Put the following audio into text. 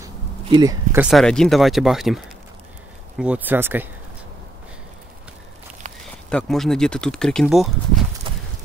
Или Корсар 1 давайте бахнем. Вот, связкой. Так, можно где-то тут Крекенбо.